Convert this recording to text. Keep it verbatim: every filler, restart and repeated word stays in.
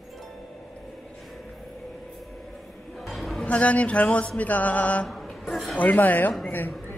사장님 잘 먹었습니다. 얼마예요? 네.